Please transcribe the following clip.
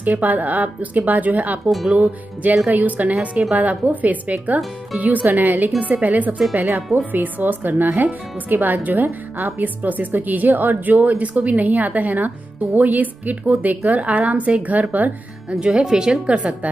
उसके बाद जो है आपको ग्लो जेल का यूज़ करना है, उसके बाद आपको फेस पैक का यूज़ करना है। लेकिन उससे पहले सबसे पहले आपको फेस वॉश करना है। उसके बाद जो है आप इस प्रोसेस को कीजिए। और जो जिसको भी नहीं आता है ना, तो वो ये इस किट को देखकर आराम से घर पर जो है फेशियल कर सकता है।